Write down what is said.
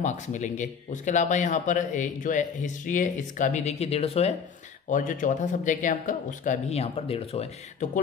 Marks मिलेंगे। उसके अलावा यहाँ पर जो हिस्ट्री है इसका भी देखिए 150 है और जो चौथा सब्जेक्ट है आपका उसका भी यहाँ पर 150 है। तो कुल